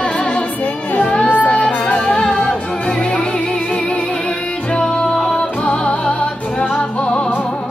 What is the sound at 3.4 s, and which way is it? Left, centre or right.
Music, left.